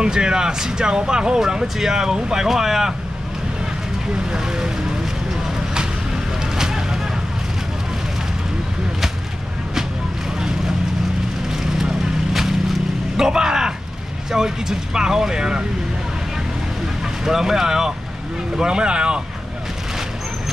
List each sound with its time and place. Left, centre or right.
0.0 s speech: centre
2.4 s speech: centre
4.3 s speech: centre
6.6 s vehicle: centre
11.6 s vehicle: centre
13.2 s speech: centre
17.2 s speech: centre